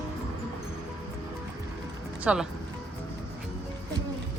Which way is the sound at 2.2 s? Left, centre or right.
Centre.